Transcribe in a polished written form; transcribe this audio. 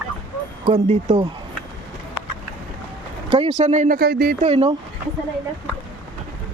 Kuan dito. Kayo sanay na kayo dito, eh, no? Sanay na po.